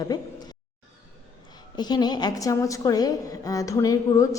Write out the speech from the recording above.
এখানে 1 চামচ করে ধনের গুঁড়ো,